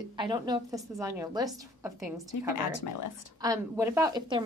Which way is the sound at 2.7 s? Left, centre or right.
Left.